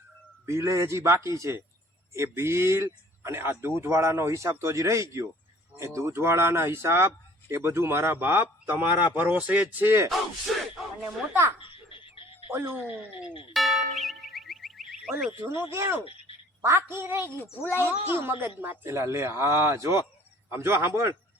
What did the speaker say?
બિલે હજી બાકી છે. એ બિલ અને આ દૂધવાળાનો હિસાબ તો હજી રહી ગયો. એ દૂધવાળાના હિસાબ એ બધું મારા બાપ તમારા ભરોસે જ છે. અને મોટા, ઓલું જૂનું દેણું બાકી રહી ગયું, ભૂલાઈ જ ગયું મગજમાંથી. એલા લે, હા જો, આમ જો, સાંભળ.